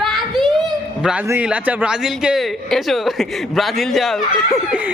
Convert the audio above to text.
Brazil. আচ্ছা, ব্রাজিলকে এসো, Brazil যাও।